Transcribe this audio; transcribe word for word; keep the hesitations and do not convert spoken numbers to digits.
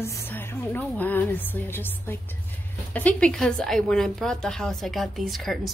I don't know why, honestly. I just liked, I think because I when I bought the house, I got these curtains.